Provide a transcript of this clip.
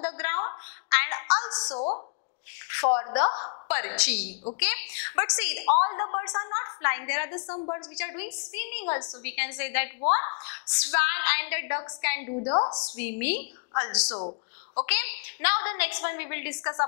The ground and also for the perching. Okay, but see, all the birds are not flying. There are the some birds which are doing swimming also. We can say that what? Swan and the ducks can do the swimming also. Okay, now the next one we will discuss.